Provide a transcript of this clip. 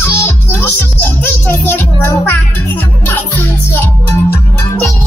平时也对这些古文化很感兴趣。对于。